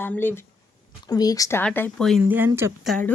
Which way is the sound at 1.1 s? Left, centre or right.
Left.